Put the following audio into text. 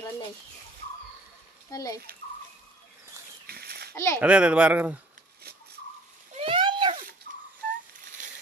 അല്ലേ? അല്ലേ? അല്ലേ? അതെ അതെ, വേറെ.